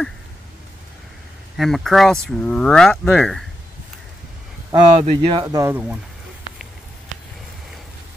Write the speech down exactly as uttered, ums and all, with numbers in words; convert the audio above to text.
And my cross right there. Uh, the, uh, the other one.